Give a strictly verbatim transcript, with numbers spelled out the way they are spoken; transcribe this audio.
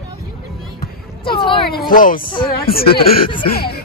It's hard. It's Close. It's okay. It's okay.